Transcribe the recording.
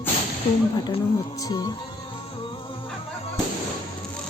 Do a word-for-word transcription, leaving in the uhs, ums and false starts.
Foam ফাটানো হচ্ছে।